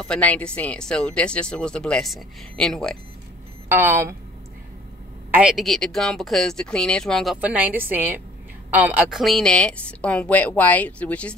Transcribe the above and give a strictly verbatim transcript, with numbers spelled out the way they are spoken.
For ninety cents. So that's just was a blessing. Anyway, um, I had to get the gum because the Kleenex rung up for ninety cents. Um, a Kleenex on wet wipes, which is